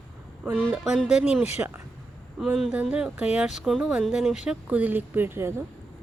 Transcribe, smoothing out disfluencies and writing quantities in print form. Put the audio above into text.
ಒಂದು ನಿಮಿಷ, ಒಂದಂದ್ರೆ ಕೈ ಆಡಿಸ್ಕೊಂಡು ಒಂದು ನಿಮಿಷ ಕುದಿಲಿಕ್ಕೆ ಬಿಡಿರಿ ಅದು.